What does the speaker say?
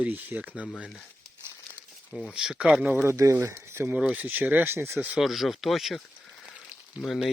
Горіхи, як на мене. От, шикарно вродили в цьому році черешні, це сорт жовточок. У мене.